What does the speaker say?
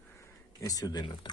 І сюди на.